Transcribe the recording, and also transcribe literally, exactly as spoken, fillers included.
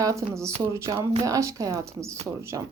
Hayatınızı soracağım ve aşk hayatınızı soracağım.